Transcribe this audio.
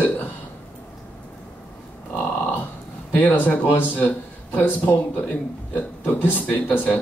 Data set was transformed into this data set.